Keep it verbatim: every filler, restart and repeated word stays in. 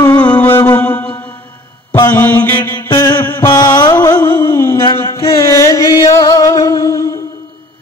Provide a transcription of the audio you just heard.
സർവവും പങ്കിട്ട് പാവങ്ങൾ കേകിയാലും.